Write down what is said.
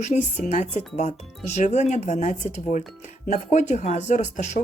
Потужність 17 Вт, живлення 12 вольт. На вході газу розташовано.